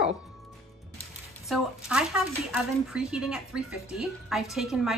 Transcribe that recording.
So I have the oven preheating at 350. I've taken my